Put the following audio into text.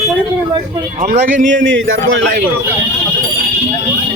আমরা আগে নিয়ে নিই, তারপরে লাইভ।